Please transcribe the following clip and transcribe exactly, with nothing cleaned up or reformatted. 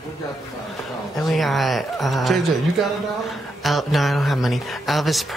And we got uh, J J, you got a dollar? El- no, I don't have money. Elvis.